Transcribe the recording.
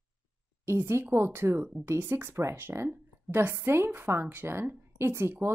is equal to this expression, the same function is equal